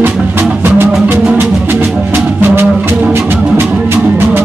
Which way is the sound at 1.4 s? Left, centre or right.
Right.